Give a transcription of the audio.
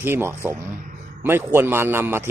ที่เหมาะสม ไม่ควรมานำมา